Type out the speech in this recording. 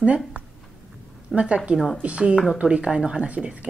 ね。さっきの石の取り替えの話ですけ